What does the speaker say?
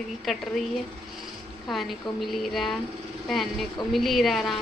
Cut रही है, खाने को मिल ही रहा, पहनने को मिल ही रहा आराम।